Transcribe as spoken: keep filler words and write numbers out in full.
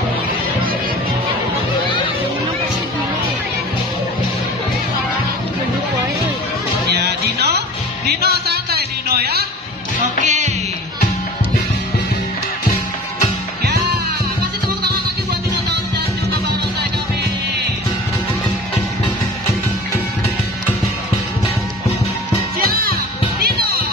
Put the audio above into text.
Ya, Dino, Dino santai Dino ya. Oke. Ya, kasih tepuk tangan lagi buat Dinosaurus dan juga barongsai kami. Siap, Dino.